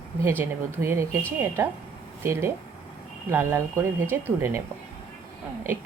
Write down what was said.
ভেজে নেব। ধুয়ে রেখেছি, এটা তেলে লাল লাল করে ভেজে তুলে নেব। একটু।